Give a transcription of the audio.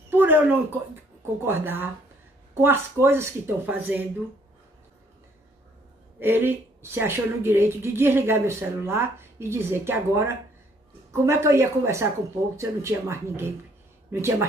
Por eu não concordar com as coisas que estão fazendo, ele se achou no direito de desligar meu celular e dizer que agora, como é que eu ia conversar com o povo se eu não tinha mais ninguém, não tinha mais.